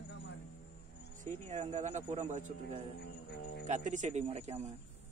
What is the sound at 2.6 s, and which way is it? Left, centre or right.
Speech, left.